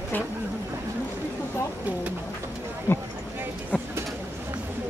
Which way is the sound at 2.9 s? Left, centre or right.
Left.